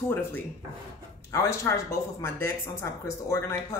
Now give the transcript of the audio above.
Intuitively. I always charge both of my decks on top of Crystal Orgonite